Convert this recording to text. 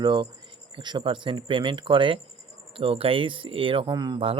100% payment করে। তো guys, এরকম ভালো।